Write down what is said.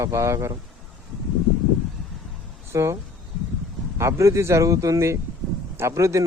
బాధాకరం. సో అభివృద్ధి జరుగుతుంది, అభివృద్ధి.